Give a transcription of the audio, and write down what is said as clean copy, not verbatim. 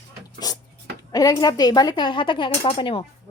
Ay lang hilab di, ibalik na hatag na kay papa nimo.